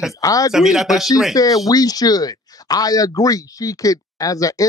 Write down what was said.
I agree, but she said we should. I agree. She could, as an